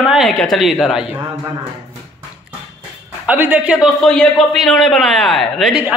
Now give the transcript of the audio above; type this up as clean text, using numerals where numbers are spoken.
बनाए हैं क्या? चलिए इधर आइए। हाँ, बनाए हैं। अभी देखिए दोस्तों, ये कॉपी इन्होंने बनाया है, रेडी।